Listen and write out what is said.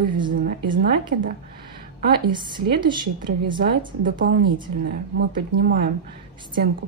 Вывязана из накида, а из следующей провязать дополнительное. Мы поднимаем стенку.